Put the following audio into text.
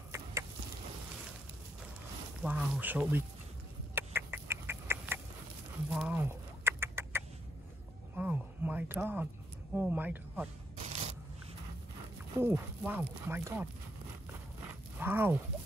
Wow, so big. Wow. Wow, my God. Oh my God. Oh, wow, my God. Wow.